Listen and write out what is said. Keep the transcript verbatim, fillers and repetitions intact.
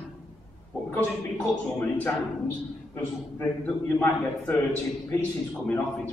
But because it's been cut so many times, there's, they, you might get thirty pieces coming off it.